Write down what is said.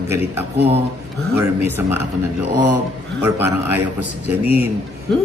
Galit ako, or may sama ako ng loob, or parang ayaw ko si Janine.